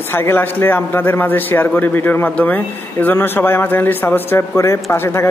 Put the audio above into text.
Cycle আসলে আপনাদের মাঝে শেয়ার করি ভিডিওর মাধ্যমে। এজন্য সবাই আমার চ্যানেলটি সাবস্ক্রাইব করে পাশে থাকা।